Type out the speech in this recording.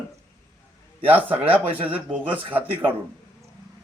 या सगळ्या पैशाचे बोगस खाती काढून.